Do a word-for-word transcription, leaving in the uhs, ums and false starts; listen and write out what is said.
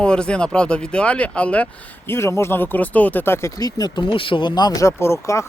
Резина, правда, в ідеалі, але її вже можна використовувати так, як літню, тому що вона вже по роках.